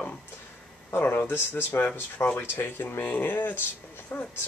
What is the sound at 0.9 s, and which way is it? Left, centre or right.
Speech, left.